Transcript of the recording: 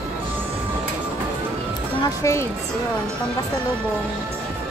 Mga shades, yun. Pampasalubong.